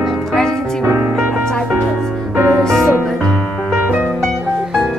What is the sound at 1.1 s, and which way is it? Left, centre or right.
Music, centre.